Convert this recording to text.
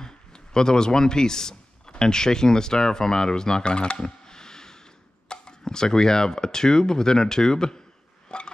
But there was one piece, and shaking the styrofoam out, it was not going to happen. Looks like we have a tube within a tube.